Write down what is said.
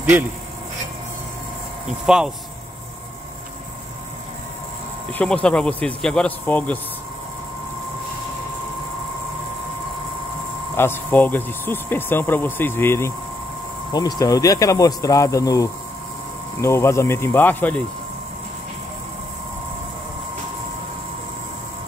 Dele em falso. Deixa eu mostrar para vocês aqui agora as folgas. As folgas de suspensão para vocês verem como estão. Eu dei aquela mostrada no vazamento embaixo, olha aí.